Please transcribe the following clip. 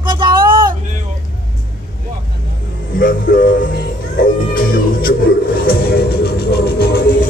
Nanda Audio Jember.